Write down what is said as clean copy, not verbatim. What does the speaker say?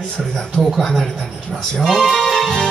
それでは遠く離れたに行きますよ。